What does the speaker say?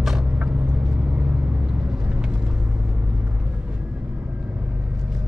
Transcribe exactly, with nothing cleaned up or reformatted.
(no speech)